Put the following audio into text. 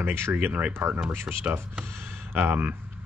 Make sure you're getting the right part numbers for stuff.